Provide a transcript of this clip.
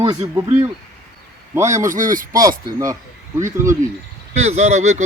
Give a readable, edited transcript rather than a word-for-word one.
Друзів бобрів має можливість впасти на повітряну лінію. Ми зараз виконаємо.